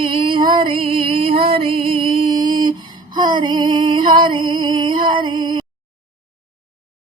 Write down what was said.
Hari Hari Hari Hari Hari.